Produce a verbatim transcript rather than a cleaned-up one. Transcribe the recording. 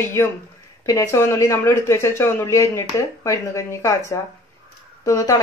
നെയ്യും പിന്നെ ചുവന്നുള്ളി നമ്മൾ എടുത്തു വെച്ച ചുവന്നുള്ളി അരിഞ്ഞിട്ട് മരുന്ന് കഞ്ഞി കാച്ചുക. ഇതൊന്ന് തിള.